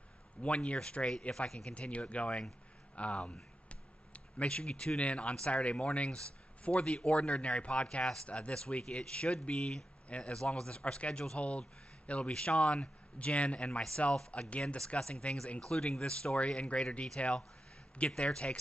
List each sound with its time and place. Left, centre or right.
0.4 s speech: left
1.7 s speech: left
3.6 s a sound: left
5.3 s speech: left